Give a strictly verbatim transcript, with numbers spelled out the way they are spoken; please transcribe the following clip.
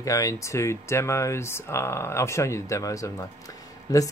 Go into demos. Uh, I've shown you the demos, haven't I? Let's